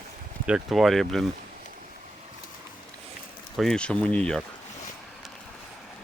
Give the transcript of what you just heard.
Як тварі, блін. По-іншому ніяк.